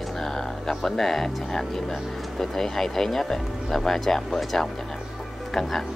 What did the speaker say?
Là gặp vấn đề chẳng hạn như là tôi thấy hay thấy nhất ấy, là va chạm vợ chồng chẳng hạn, căng thẳng.